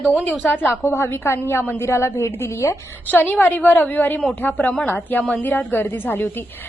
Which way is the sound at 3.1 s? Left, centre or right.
Left.